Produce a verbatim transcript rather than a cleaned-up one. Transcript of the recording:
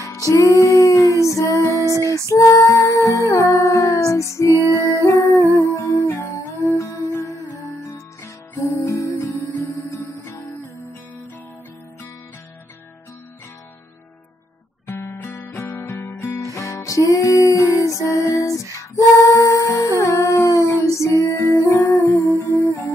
Jesus loves you. Jesus loves you.